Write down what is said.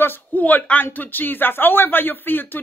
Just hold on to Jesus. However you feel today.